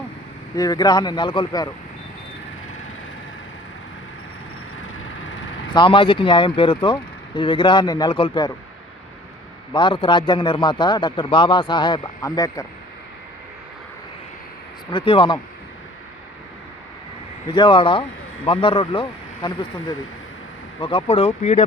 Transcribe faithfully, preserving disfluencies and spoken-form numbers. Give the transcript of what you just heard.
ఈ విగ్రహాన్ని నెలకొల్పారు. సామాజిక న్యాయం పేరుతో ఈ విగ్రహాన్ని నెలకొల్పారు. భారత రాజ్యాంగ నిర్మాత డాక్టర్ బాబాసాహెబ్ అంబేద్కర్ స్మృతివనం విజయవాడ బందర్ రోడ్లో కనిపిస్తుంది. ఇది ఒకప్పుడు పీడబ్ల్యూ.